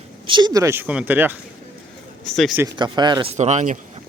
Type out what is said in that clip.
Пишіть, до речі, в коментарях з цих всіх кафе, ресторанів.